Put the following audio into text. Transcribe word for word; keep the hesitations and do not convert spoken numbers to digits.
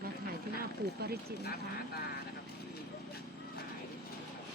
มาถ่ายที่หน้าปู่ปาริจิตนะคะ ตานะครับที่หาย